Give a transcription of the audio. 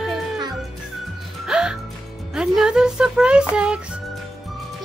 House. Another surprise eggs.